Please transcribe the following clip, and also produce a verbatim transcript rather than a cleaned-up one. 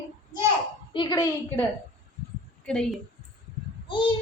इकडे इकडं इकडे ये.